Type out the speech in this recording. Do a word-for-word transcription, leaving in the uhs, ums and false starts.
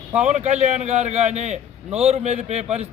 పవన్ కళ్యాణ్ గారు కానీ నోరు మెదిపే పరిస్థితి.